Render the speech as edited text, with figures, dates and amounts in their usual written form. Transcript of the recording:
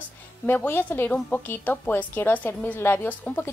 Me voy a salir un poquito, pues quiero hacer mis labios un poquito.